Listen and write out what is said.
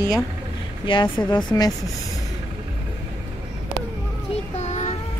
Ya hace 2 meses. Chicos.